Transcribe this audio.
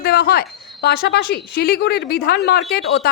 দেওয়া হয়। পাশাপাশি শিলিগুড়ির বিধান মার্কেট ও